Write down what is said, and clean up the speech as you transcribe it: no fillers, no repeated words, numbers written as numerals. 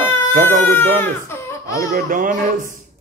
Pega algodones. Algodones.